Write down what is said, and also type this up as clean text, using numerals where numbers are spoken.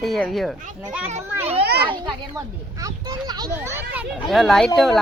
Light.